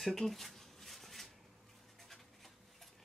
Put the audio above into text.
Zettel.